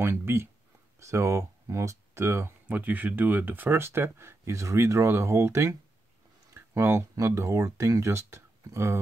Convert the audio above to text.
Point B. So what you should do at the first step is redraw the whole thing. Well, not the whole thing, just